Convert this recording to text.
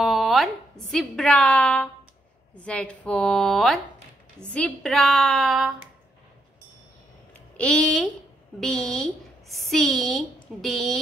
Zebra. Z for zebra. A, B, C, D.